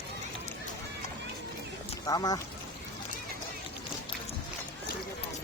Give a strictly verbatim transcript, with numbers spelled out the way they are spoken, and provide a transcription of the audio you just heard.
ตามมา